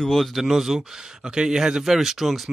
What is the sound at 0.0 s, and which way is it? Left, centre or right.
Speech, centre.